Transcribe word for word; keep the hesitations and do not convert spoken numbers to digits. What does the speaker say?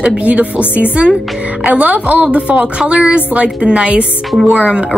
A beautiful season. I love all of the fall colors, like the nice warm